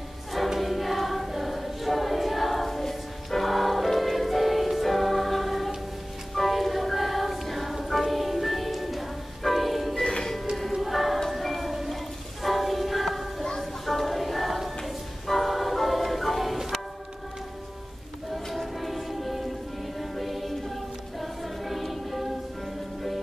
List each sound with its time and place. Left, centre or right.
0.6 s choir: centre
6.3 s music: centre
10.0 s music: left
10.7 s choir: centre
11.2 s music: centre
13.6 s a sound: centre
15.2 s music: centre
18.8 s music: centre
21.2 s choir: centre